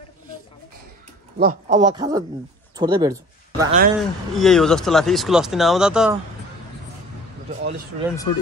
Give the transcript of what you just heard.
ल अब खाजा छोड्दै भेट्छु। र आएँ, यही हो जस्तो लाग्थ्यो स्कुल अस्ति नै आउँदा त। All student should.